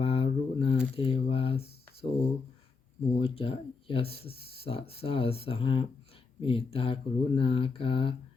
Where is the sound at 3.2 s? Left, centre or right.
Left.